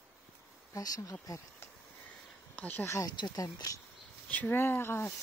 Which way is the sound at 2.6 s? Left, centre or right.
Left.